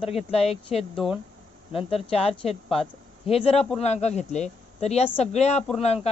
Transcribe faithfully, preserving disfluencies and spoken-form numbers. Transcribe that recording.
घेतला एक छेद दोन, नंतर चार छेद पाच, हे जर अपूर्णांक घेतले तर या सगळ्या अपूर्णांकांना.